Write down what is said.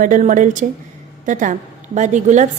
Medal મળેલ છે તથા બાદી ગુલાબ.